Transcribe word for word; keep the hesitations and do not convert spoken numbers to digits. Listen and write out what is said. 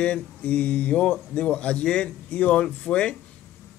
Y yo digo, ayer y hoy fue.